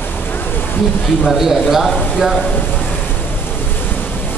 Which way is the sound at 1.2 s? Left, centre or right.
Centre.